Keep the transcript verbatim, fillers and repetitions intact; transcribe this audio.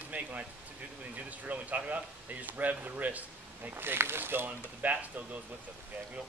Make when I do, when they do this drill we talk about, they just rev the wrist. And they, they get this going, but the bat still goes with them. Okay, we don't.